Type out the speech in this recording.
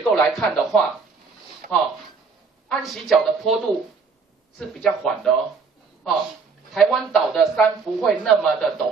构来看的话，安息角的坡度是比较缓的哦，台湾岛的山不会那么的陡。